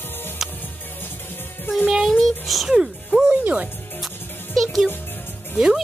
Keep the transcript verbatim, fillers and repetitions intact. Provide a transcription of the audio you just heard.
Will you marry me? Sure, why not? Thank you. There we